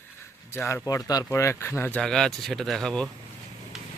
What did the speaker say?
যাওয়ার পর তারপরে একখানা জায়গা আছে, সেটা দেখাবো।